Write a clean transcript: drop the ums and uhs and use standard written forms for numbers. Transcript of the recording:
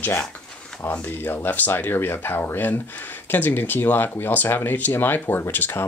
Jack. On the left side here we have power in, Kensington keylock. We also have an HDMI port, which is